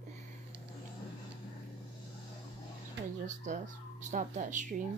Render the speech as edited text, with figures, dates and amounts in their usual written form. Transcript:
So I just stopped that stream.